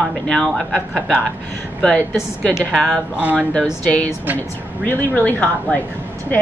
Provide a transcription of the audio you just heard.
But now I've cut back. But this is good to have on those days when it's really, really hot, like today.